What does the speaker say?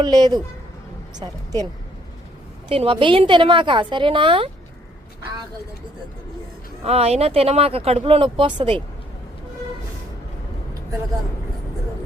లేదు. సరే తిను తిను. ఆ బియ్యం తినమాక, సరేనా? అయినా తినమాక, కడుపులో నొప్పి వస్తుంది.